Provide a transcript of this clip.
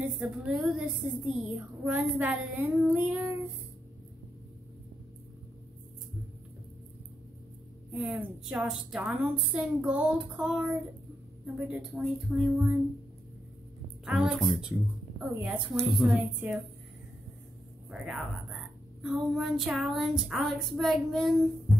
Is the blue. This is the runs batted in leaders. And Josh Donaldson gold card, number to 2021. 2022. Oh yeah, 2022. Forgot about that. Home run challenge, Alex Bregman.